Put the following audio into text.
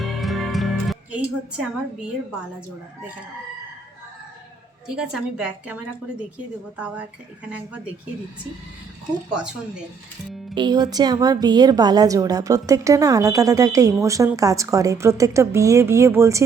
এই হচ্ছে আমার বিয়ের বালা জোড়া, দেখে নাও। ঠিক আছে, আমি ব্যাক ক্যামেরা করে দেখিয়ে দেবো, তাও এখানে একবার দেখিয়ে দিচ্ছি, খুব পছন্দের। এই হচ্ছে আমার বিয়ের বালা জোড়া। প্রত্যেকটা না আলাদা আলাদা একটা ইমোশন কাজ করে। প্রত্যেকটা বিয়ে বিয়ে বলছি।